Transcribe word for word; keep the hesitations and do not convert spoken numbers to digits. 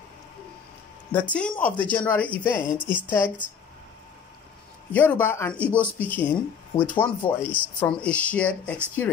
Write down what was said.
The theme of the January event is tagged Yoruba and Igbo Speaking with One Voice from a Shared Experience.